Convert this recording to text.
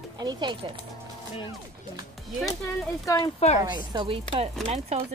Any takers? Me. You? Christian is going first. All right, so we put Mentos.